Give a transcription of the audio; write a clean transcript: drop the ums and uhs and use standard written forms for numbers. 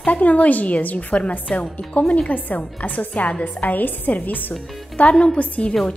Tecnologias de informação e comunicação associadas a esse serviço tornam possível.